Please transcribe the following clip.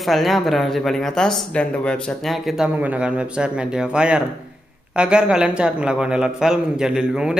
Filenya berada di paling atas dan untuk websitenya kita menggunakan website Mediafire. Agar kalian saat melakukan download file menjadi lebih mudah.